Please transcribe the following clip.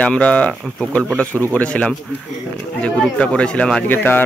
আমরা প্রকল্পটা শুরু করেছিলাম, যে গ্রুপটা করেছিলাম, আজকে তার।